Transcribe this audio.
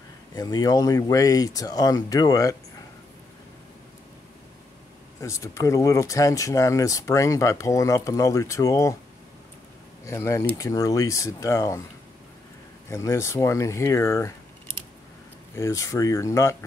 And the only way to undo it is to put a little tension on this spring by pulling up another tool, and then you can release it down. And this one here is for your nut.